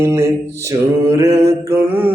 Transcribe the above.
നീലച്ചോര.